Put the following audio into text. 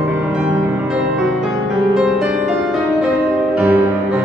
(no speech)